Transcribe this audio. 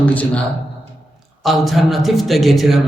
Başlangıcına alternatif de getiremez.